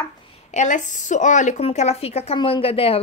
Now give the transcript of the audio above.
Ela é olha como que ela fica com a manga dela.